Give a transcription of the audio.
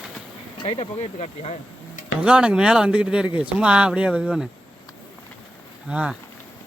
லைட்டாக புகை எடுத்து காட்டியா? புகை உனக்கு மேலே வந்துக்கிட்டே இருக்கு. சும்மா அப்படியே இது பண்ணு. ஆ.